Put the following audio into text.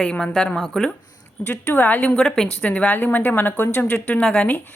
ఈ మందారం ఆకులు జుట్టు వాల్యూమ్ కూడా పెంచుతుంది. వాల్యూమ్ అంటే మనకు కొంచెం జుట్టు ఉన్నా కానీ.